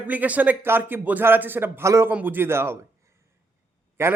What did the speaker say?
অ্যাপ্লিকেশনে কার কি বোঝার আছে সেটা ভালো রকম বুঝিয়ে দেওয়া হবে।